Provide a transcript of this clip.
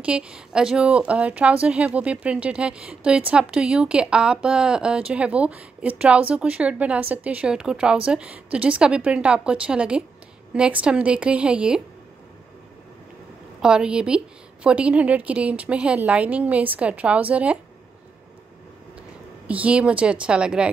के जो ट्राउज़र है वो भी प्रिंटेड है, तो it's up to you कि आप जो है वो इस ट्राउज़र को शर्ट बना सकते हैं, शर्ट को ट्राउज़र, तो जिसका भी प्रिंट आपको अच्छा लगे। नेक्स्ट हम देख रहे हैं ये, और ये भी 1400 की रेंज में है, लाइनिंग में इसका ट्राउज़र है। ये मुझे अच्छा लग रहा है।